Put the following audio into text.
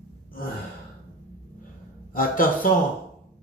Attention.